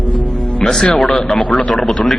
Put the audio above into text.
மெஸ்ஸியாவோட நமக்குள்ள தொடர்பு துண்டி.